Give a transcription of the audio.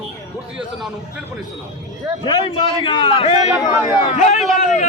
గుర్తు చేస్తున్నాను, పిలుపునిస్తున్నాను. జై మాదిగా, జై మాదిగా.